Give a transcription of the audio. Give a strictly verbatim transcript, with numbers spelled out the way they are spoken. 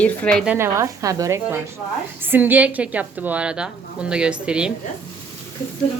Airfryer'de ne var? Ha, börek, var. Börek var. Simge kek yaptı bu arada. Bunu da göstereyim. Kısır.